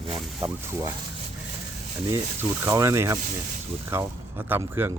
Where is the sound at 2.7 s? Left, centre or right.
Centre.